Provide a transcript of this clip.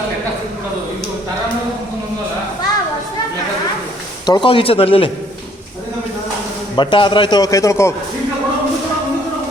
ತೊಳ್ಕೊ ಈಚೆ ನಲ್ಲಿ ಬಟ್ಟೆ ಆದ್ರೆ ಆಯ್ತು, ಕೈ ತೊಳ್ಕೊ.